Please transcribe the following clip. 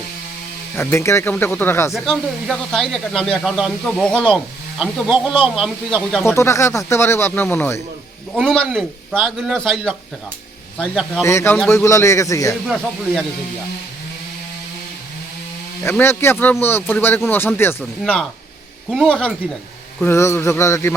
আর ব্যাংকের অ্যাকাউন্টে কত টাকা আছে? অ্যাকাউন্ট এটা তো তাই নামে অ্যাকাউন্ট, আমি তো বকলম, আমি তো এটা কইতাম। কত টাকা থাকতে পারে আপনার মনে হয়? অনুমান নেই, প্রায় ধরলেন 4 লাখ টাকা, 4 লাখ টাকা। এই অ্যাকাউন্ট বইগুলা লইয়া গেছে গিয়া? এইগুলা সব লইয়া গেছে গিয়া। এমনি কি আপনার পরিবারে কোনো অশান্তি আসলো না? না, কোনো অশান্তি নাই। কোনো ঝগড়াঝাটি?